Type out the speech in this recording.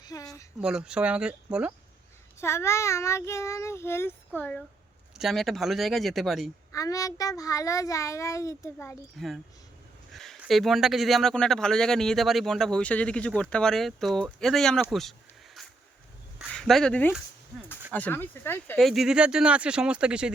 হ্যাঁ। বলো, সবাই আমাকে বলো। সবাই আমাকে যেন হেল্প করো, যে আমি একটা ভালো জায়গায় যেতে পারি। আমি একটা ভালো জায়গায় যেতে পারি। হ্যাঁ, এই বোনটাকে যদি আমরা কোনো একটা ভালো জায়গায় নিয়ে যেতে পারি, বোনটা ভবিষ্যতে যদি কিছু করতে পারে, তো এতেই আমরা খুশ, তাই তো দিদি? আসেন। আমি সেটাই চাই। এই দিদিটার জন্য আজকে সমস্ত কিছু।